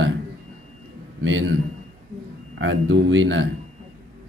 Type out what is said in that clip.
Min aduwina.